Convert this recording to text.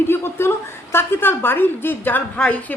Video করতে হলো? তাকে তার বাড়ির যে যার ভাই সে।